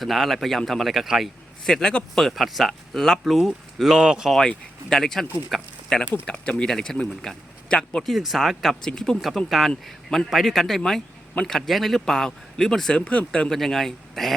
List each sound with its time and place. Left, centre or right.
0.0 s speech: centre
1.6 s speech: centre
3.9 s speech: centre
4.4 s speech: centre
6.2 s speech: centre
8.0 s speech: centre
8.8 s speech: centre
9.5 s speech: centre; by 13.5 s left
13.5 s speech: centre